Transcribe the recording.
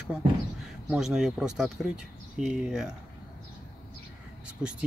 Можно ее просто открыть и спустить.